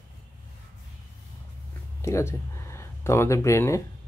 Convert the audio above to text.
ঠিক আছে? তো আমাদের ব্রেনে।